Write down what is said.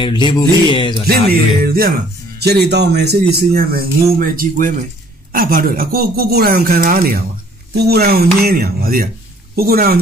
လင်ပူမိရဲ့ဆိုတာ လင့်နေတယ်သိရမလား။ရက်တွေတောင်းမယ်စိတ်တွေဆင်းရဲမယ်ငိုမယ်ကြေကွဲမယ်အဲ့ဘာတော့လဲအကိုကိုကိုတိုင်ခံစားနေရပါကိုကိုတိုင်ကိုညင်းနေရပါသိရကိုကိုတိုင်။